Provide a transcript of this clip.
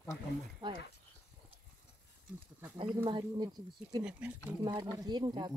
Ah ja. Also die machen nicht jeden Tag.